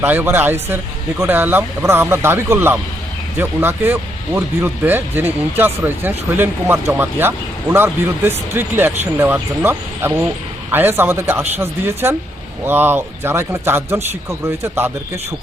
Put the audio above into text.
তাই এবারে আইএসের নিকটে এলাম এবং আমরা দাবি করলাম যে ওনাকে ওর বিরুদ্ধে যিনি ইনচার্জ রয়েছেন শৈলেন কুমার জমাতিয়া, ওনার বিরুদ্ধে স্ট্রিক্টলি অ্যাকশন নেওয়ার জন্য। এবং ইজ আমাদেরকে আশ্বাস দিয়েছেন যারা এখানে 4 জন শিক্ষক রয়েছে তাদেরকে।